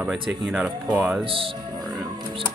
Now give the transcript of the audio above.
By taking it out of pause, or there's a